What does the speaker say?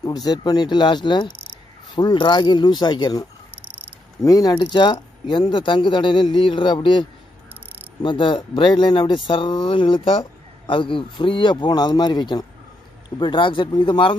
இப்படி செட் பண்ணிவிட்டு லாஸ்ட்டில் ஃபுல் டிராகிங் லூஸ் ஆக்கிடணும். மீன் அடித்தா எந்த தங்கு தடையிலையும் லீடர் அப்படியே மற்ற பிரைட் லைன் அப்படியே சர்ன்னு இழுத்தா அதுக்கு ஃப்ரீயாக போகணும். அது மாதிரி வைக்கணும். இப்படி ட்ராக் செட் பண்ணி இதை மறந்து.